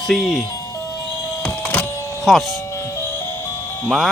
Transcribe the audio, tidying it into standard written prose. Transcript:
Horse ม้า